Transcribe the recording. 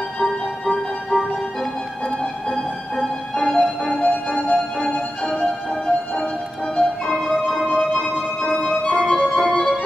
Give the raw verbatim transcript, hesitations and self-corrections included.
(no speech)